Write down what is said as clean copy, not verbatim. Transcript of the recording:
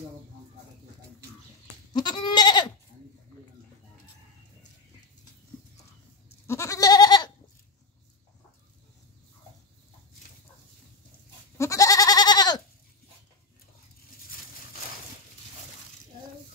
(no speech)